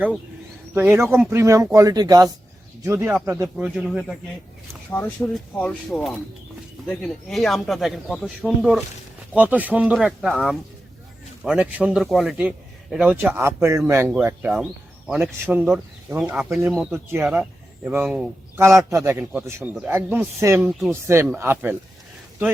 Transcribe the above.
তো এরকম প্রিমিয়াম কোয়ালিটির গাছ যদি আপনাদের প্রয়োজন হয়ে থাকে, সরাসরি ফল সহ আম দেখেন, এই আমটা দেখেন কত সুন্দর, কত সুন্দর একটা আম, অনেক সুন্দর কোয়ালিটি। এটা হচ্ছে আপেল ম্যাঙ্গো একটা আম, অনেক সুন্দর এবং আপেলের মতো চেহারা এবং কালারটা দেখেন কত সুন্দর, একদম same to same apple. তো।